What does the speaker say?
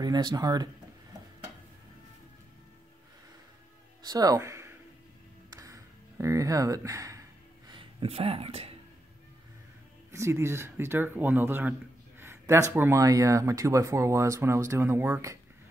Nice and hard. So, there you have it. In fact, you see these dark, well, no, those aren't, that's where my 2x4 was when I was doing the work.